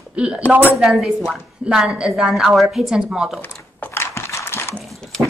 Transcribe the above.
Lower than this one, than our patent model. Okay.